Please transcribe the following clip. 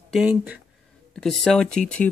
Dink, the Gazelle GT.